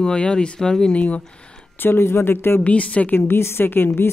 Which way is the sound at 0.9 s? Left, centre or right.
Left.